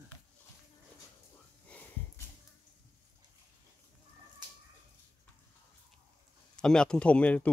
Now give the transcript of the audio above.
អត់មានអាធំធំទេ។